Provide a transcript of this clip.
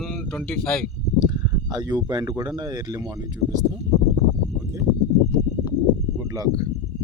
25. ఆ view point కూడా నా ఎర్లీ మార్నింగ్ చూపిస్తాం. Okay, good luck.